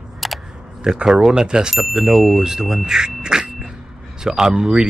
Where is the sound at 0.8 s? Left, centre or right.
Centre.